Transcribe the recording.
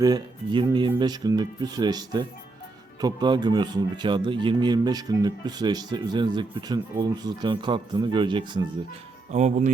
Ve 20-25 günlük bir süreçte toprağa gömüyorsunuz bu kağıdı. 20-25 günlük bir süreçte üzerinizdeki bütün olumsuzlukların kalktığını göreceksinizdir. Ama bunu